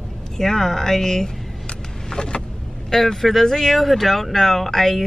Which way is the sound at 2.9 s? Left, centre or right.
Centre.